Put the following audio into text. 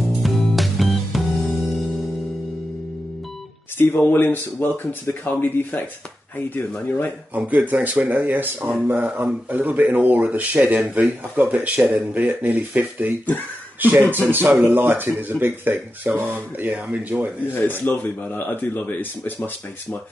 Steve Owen Williams, welcome to the Comedy Defect. How you doing, man? You all right? I'm good, thanks, Winter. Yes, I'm a little bit in awe of the shed envy. I've got a bit of shed envy at nearly 50. Sheds and solar lighting is a big thing, so I'm enjoying this. Yeah, it's lovely, man. I do love it. It's my space, my